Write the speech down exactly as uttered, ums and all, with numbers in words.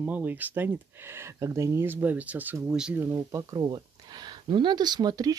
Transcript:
Мало их станет, когда они избавятся от своего зеленого покрова. Но надо смотреть.